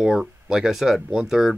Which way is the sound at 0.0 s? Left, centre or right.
Centre.